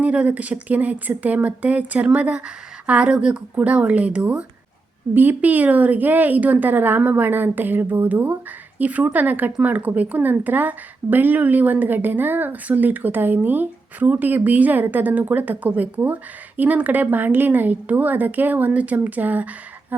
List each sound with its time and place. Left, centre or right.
0.0 s speech: right
5.1 s speech: right